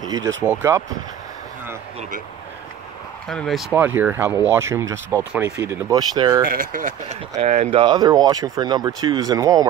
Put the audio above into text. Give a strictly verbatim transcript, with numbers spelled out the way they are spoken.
You just woke up. Uh, a little bit. Kind of nice spot here. Have a washroom just about twenty feet in the bush there. And uh, other washroom for number twos in Walmart.